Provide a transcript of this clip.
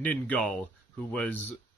Ningal, who was